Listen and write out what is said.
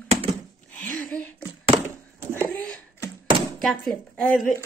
अरे अरे क्या फ्लिप।